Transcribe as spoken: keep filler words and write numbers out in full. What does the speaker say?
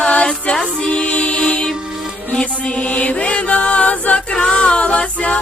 Всім, і сивина закралася.